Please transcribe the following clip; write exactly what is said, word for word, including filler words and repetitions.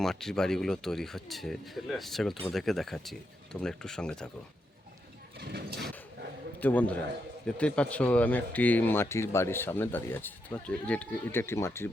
মাটির বাড়িগুলো তৈরি হচ্ছে সেগুলো তোমাদেরকে দেখাচ্ছি, তোমরা একটু সঙ্গে থাকো। তো বন্ধুরা, দেখতেই পাচ্ছ আমি একটি মাটির বাড়ির সামনে দাঁড়িয়ে আছি। এটা একটি মাটির।